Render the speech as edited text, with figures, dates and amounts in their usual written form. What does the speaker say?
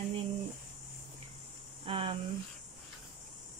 And then